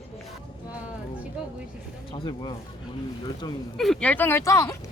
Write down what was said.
와, 직업 의식. 자세 뭐야? 완전 열정 있는. 열정 열정.